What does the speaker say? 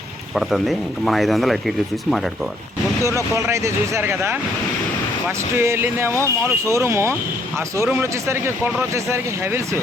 పడుతుంది. ఇంకా మనం 500 అటు ఇటు చూసి మాట్లాడుకోవాలి. గుంటూరులో కూలర్ అయితే చూశారు కదా. ఫస్ట్ వెళ్ళిందేమో మామూలు షోరూము. ఆ షోరూంలో వచ్చేసరికి కూలర్ వచ్చేసరికి హెవిల్స్.